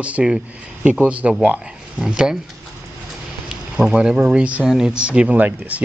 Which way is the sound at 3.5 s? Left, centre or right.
Centre.